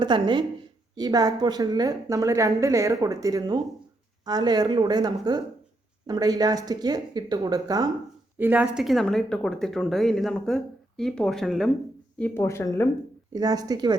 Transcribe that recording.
തന്നെ ഈ ബാക്ക് പോർഷനിൽ നമ്മൾ 2 ലെയർ കൊടുത്തിരുന്നു. ആ ലെയറിലൂടെ നമുക്ക് നമ്മുടെ ഇലാസ്റ്റിക് ഇട്ട് കൊടുക്കാം. ഇലാസ്റ്റിക് നമ്മൾ ഇട്ട് കൊടുത്തിട്ടുണ്ട്. ഇനി നമുക്ക് ഈ പോർഷനിലും ഈ പോർഷനിലും ഇലാസ്റ്റിക്.